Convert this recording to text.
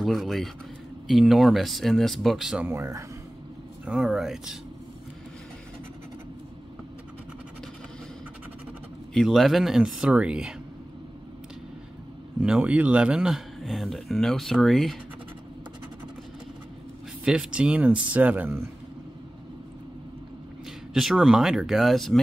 Absolutely enormous in this book somewhere. All right. 11 and 3. No 11 and no 3. 15 and 7. Just a reminder, guys,